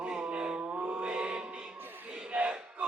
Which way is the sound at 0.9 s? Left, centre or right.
Right.